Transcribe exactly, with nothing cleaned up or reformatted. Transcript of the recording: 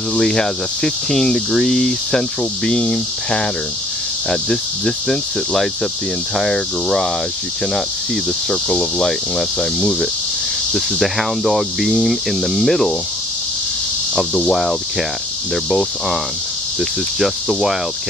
Has a fifteen degree central beam pattern. At this distance, it lights up the entire garage. You cannot see the circle of light unless I move it. This is the Hound Dog beam in the middle of the Wildcat. They're both on. This is just the Wildcat.